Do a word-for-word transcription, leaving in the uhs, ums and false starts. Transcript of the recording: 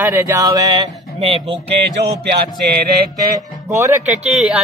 जावे। मैं भूखे जो प्यासे रहते गोरख की।